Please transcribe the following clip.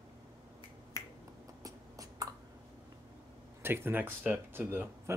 Take the next step to the final.